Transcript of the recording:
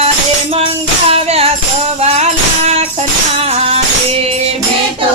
રે મંગાવ્યા 1.25 લાખના રે. મેં તો.